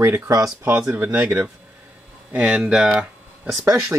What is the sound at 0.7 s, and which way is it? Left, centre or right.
Speech, centre.